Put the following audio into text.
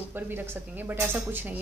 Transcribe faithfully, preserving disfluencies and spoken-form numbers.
ऊपर भी रख सकेंगे, बट ऐसा कुछ नहीं है।